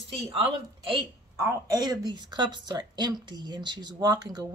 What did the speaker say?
See, all eight of these cups are empty, and she's walking away.